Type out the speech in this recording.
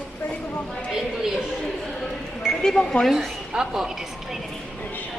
Pwede ko bang English. Pwede bang coins? Opo.